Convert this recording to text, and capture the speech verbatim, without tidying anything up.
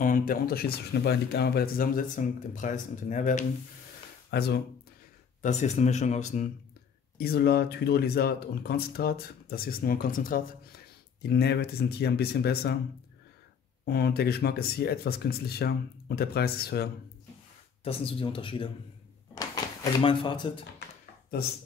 Und der Unterschied zwischen den beiden liegt einmal bei der Zusammensetzung, dem Preis und den Nährwerten. Also das hier ist eine Mischung aus einem Isolat, Hydrolysat und Konzentrat. Das hier ist nur ein Konzentrat. Die Nährwerte sind hier ein bisschen besser und der Geschmack ist hier etwas künstlicher und der Preis ist höher. Das sind so die Unterschiede. Also mein Fazit, das